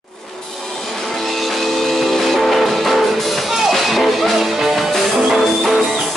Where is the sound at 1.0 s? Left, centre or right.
Centre.